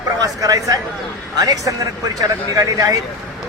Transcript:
प्रवास करायचा आहे. अनेक संगणक परिचालक निघालेले आहेत.